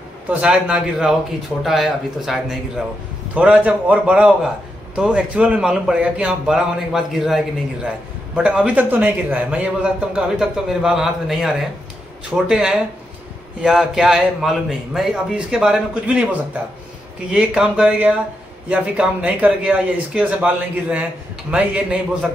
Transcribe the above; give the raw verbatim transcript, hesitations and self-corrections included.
तो शायद ना गिर रहा हो कि छोटा है अभी तो शायद नहीं गिर रहा हो। थोड़ा जब और बड़ा होगा तो एक्चुअल में मालूम पड़ेगा कि हाँ बड़ा होने के बाद गिर रहा है कि नहीं गिर रहा है। बट अभी तक तो नहीं गिर रहा है। मैं ये बोल सकता हूँ कि अभी तक तो मेरे बाल हाथ में नहीं आ रहे हैं, छोटे हैं या क्या है मालूम नहीं। मैं अभी इसके बारे में कुछ भी नहीं बोल सकता कि ये काम कर गया या फिर काम नहीं कर गया या इसकी वजह से बाल नहीं गिर रहे हैं, मैं ये नहीं बोल सकता।